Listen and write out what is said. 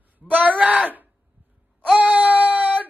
Byron! Oh!